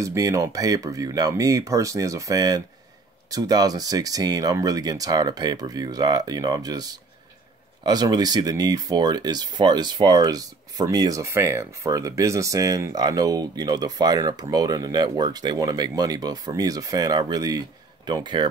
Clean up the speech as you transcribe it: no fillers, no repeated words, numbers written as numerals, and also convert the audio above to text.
Being on pay-per-view. Now, me personally as a fan, 2016, I'm really getting tired of pay-per-views. I don't really see the need for it as far as for me as a fan. For the business end, I know, the fighter and the promoter and the networks, they want to make money. But for me as a fan, I really don't care.